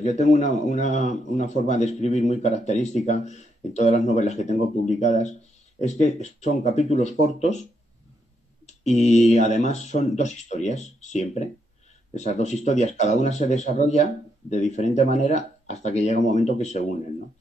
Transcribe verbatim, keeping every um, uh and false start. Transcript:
Yo tengo una, una, una forma de escribir muy característica en todas las novelas que tengo publicadas, es que son capítulos cortos y además son dos historias siempre. Esas dos historias, cada una se desarrolla de diferente manera hasta que llega un momento que se unen, ¿no?